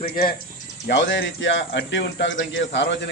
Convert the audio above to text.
ಯಾವುದೇ ರೀತಿಯ ಅಡ್ಡಿ ಉಂಟಾಗದಂಗೆ ಸಾರ್ವಜನಿಕ.